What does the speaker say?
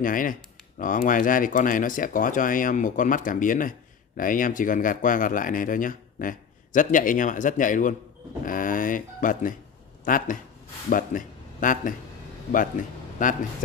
Nháy này. Đó, ngoài ra thì con này nó sẽ có cho anh em một con mắt cảm biến này. Đấy, anh em chỉ cần gạt qua gạt lại này thôi nhá. Này, rất nhạy anh em ạ, rất nhạy luôn. Đấy, bật này, tắt này, bật này, tắt này, bật này, tắt này.